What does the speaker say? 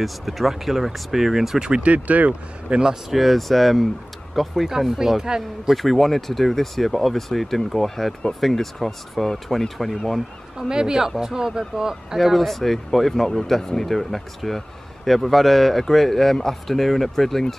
Is the Dracula experience, which we did do in last year's Goth Weekend vlog, which we wanted to do this year, but obviously it didn't go ahead. But fingers crossed for 2021. Or maybe October, but yeah, we'll see. But if not, we'll definitely do it next year. Yeah, we've had a great afternoon at Bridlington.